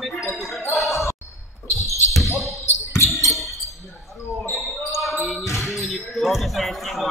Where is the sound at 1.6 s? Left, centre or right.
Left.